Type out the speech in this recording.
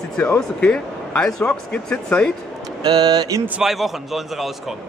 Sieht hier aus, okay. Ice Rocks gibt's jetzt seit? In 2 Wochen sollen sie rauskommen.